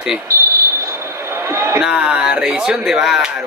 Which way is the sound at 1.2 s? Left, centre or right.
Right.